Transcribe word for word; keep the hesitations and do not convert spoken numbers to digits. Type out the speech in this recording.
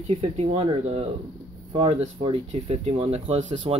Two fifty-one or the farthest forty-two fifty-one, the closest one.